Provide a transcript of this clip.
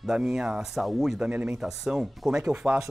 Da minha saúde, da minha alimentação, como é que eu faço